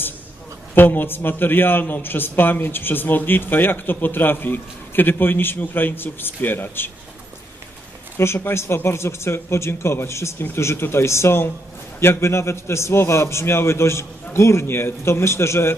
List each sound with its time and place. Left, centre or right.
0.8 s a man's voice: left
8.2 s speech: left